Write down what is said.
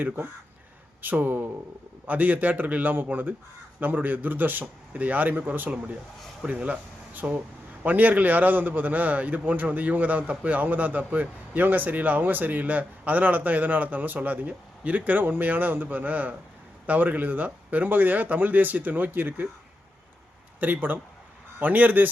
இருக்கும். ஸோ அதிக தேட்டர்கள் இல்லாமல் போனது நம்மளுடைய துர்தர்ஷம். இதை யாரையுமே குறை சொல்ல முடியாது, புரியுதுங்களா? ஸோ வன்னியர்கள் யாராவது வந்து பார்த்தீங்கன்னா இது போன்ற வந்து இவங்க தான் தப்பு, அவங்க தான் தப்பு, இவங்க சரியில்லை, அவங்க சரியில்லை, அதனால தான் இதனால தான் சொல்லாதீங்க. இருக்கிற உண்மையான வந்து பார்த்தீங்கன்னா தவறுகள் இதுதான். பெரும்பகுதியாக தமிழ் தேசியத்தை நோக்கி இருக்குது திரைப்படம். வன்னியர் தேசிய.